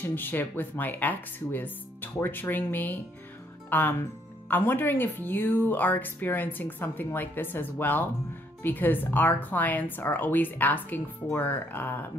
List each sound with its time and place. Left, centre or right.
0.0 s speech: left